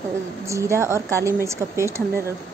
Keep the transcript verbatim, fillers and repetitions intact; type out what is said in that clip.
जीरा और काली मिर्च का पेस्ट हमने।